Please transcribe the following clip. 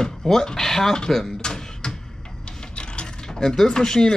What happened? And this machine